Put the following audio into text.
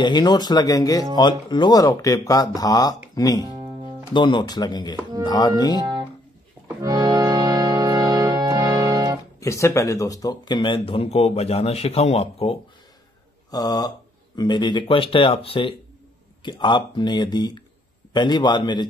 यही नोट्स लगेंगे और लोअर ऑक्टेव का धा नी, दो नोट्स लगेंगे, धा नी। इससे पहले दोस्तों कि मैं धुन को बजाना सिखाऊं आपको, मेरी रिक्वेस्ट है आपसे कि आपने यदि पहली बार मेरे